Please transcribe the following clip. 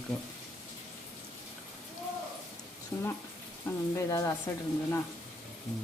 சும்மா அங்கங்கே ஏதாவது அசடு இருந்ததுன்னா.